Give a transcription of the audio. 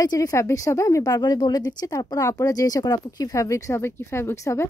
Cherry fabrics হবে, আমি বারবারই বলে দিচ্ছি। তারপর আপুরা জিজ্ঞাসা করে আপু কী ফ্যাব্রিক্স হবে, কী ফ্যাব্রিক্স হবে।